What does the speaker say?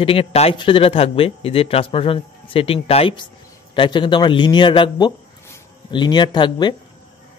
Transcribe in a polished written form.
সেটিংয়ের টাইপসটা যেটা থাকবে, এই যে ট্রান্সফরমেশন সেটিং টাইপসটা কিন্তু আমরা লিনিয়ার রাখবো, লিনিয়ার থাকবে।